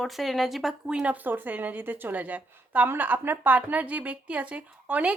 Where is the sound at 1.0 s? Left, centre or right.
Right.